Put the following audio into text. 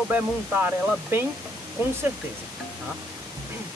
Souber montar ela bem, com certeza, tá?